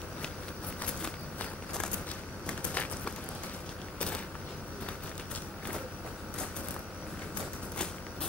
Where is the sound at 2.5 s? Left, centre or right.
Left.